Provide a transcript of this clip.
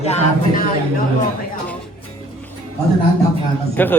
เพราะฉะนั้นทำงานมา ก็คือ